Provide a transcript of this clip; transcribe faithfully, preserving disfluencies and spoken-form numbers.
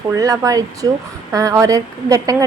Full അപ്പോൾ അഴിച്ചു. ഓരോ ഘട്ടം.